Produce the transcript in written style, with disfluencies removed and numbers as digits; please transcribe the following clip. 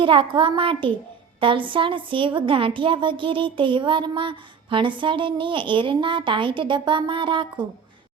રાખવા માટે તલસણ, સેવ, ગાંઠિયા વગેરે તહેવારમાં ફણસણને એરના ટાઈટ ડબ્બામાં રાખો.